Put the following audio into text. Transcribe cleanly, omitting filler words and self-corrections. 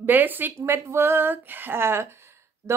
Basic met work.